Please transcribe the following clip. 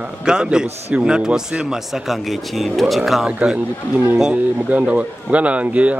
Gambye natuuse Masaka ng'ekintu kikambwe. Muganda wange.